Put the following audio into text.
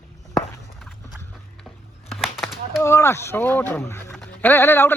ഓടാ ഷോട്ട്. അല്ലേ അല്ലേ, ഔട്ട്.